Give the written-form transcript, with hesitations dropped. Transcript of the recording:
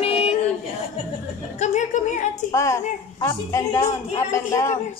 Come here, Auntie. Pa, Come here. Up and down, up and down.